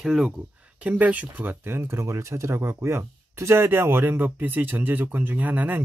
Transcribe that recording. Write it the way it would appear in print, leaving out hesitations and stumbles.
켈로그, 캠벨 슈프 같은 그런 거를 찾으라고 하고요. 투자에 대한 워렌 버핏의 전제 조건 중에 하나는